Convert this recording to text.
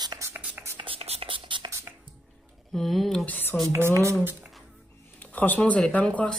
Ils sont bons. Franchement, vous allez pas me croire.